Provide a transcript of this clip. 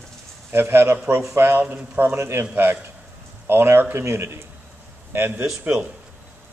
Have had a profound and permanent impact on our community and this building.